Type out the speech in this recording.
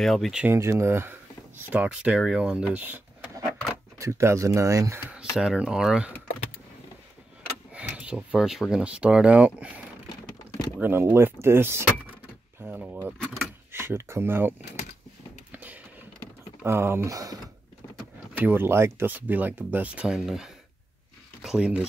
I'll be changing the stock stereo on this 2009 Saturn Aura. So first we're going to start out, we're going to lift this panel up, should come out. If you would like, this would be like the best time to clean this.